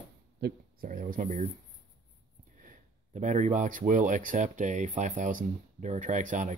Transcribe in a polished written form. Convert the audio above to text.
Oop, sorry, that was my beard. The battery box will accept a 5000 Duratrax out of